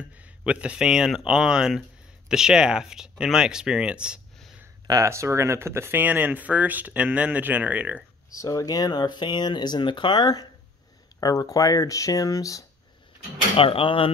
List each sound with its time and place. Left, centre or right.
0.2 s speech: centre
4.8 s speech: right; by 8.0 s centre
8.3 s speech: left
11.1 s speech: left